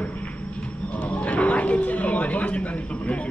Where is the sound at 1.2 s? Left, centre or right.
Left.